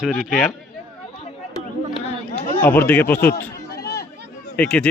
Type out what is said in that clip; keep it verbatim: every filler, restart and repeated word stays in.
Player. অপরদিকে প্রস্তুত এ KG.